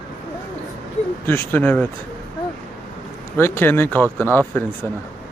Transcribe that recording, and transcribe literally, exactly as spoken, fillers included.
Düştün, evet. Ve kendin kalktın. Aferin sana.